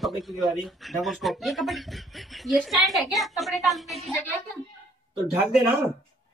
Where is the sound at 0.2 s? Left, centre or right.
Centre.